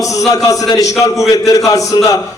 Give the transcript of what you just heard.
Bağımsızlığına kasteden işgal kuvvetleri karşısında.